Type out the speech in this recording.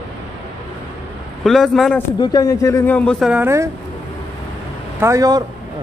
Xullas, mana shu do'konga keladigan bo'lsalaring, tayyor.